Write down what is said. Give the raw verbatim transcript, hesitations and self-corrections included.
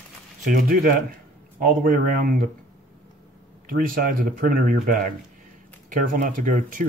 So you'll do that all the way around the three sides of the perimeter of your bag. Careful not to go too